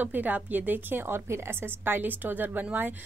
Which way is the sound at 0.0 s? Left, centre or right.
Right.